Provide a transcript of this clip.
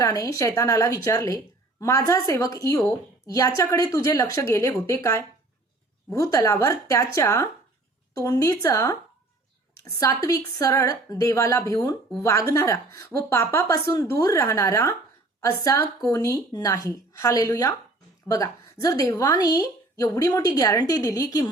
शैतानाला विचारले, माझा सेवक इयोब याच्याकडे तुझे लक्ष गेले होते काय? भूतलावर त्याच्या तोंडीचा सात्विक, सरळ, देवाला भिवून वागणारा व पापापासून दूर राहणारा असा कोणी नाही. हालेलुया. बघा, जर देवाने एवढी मोठी गॅरंटी दिली की.